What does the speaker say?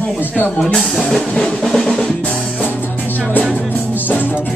Cómo está bonita.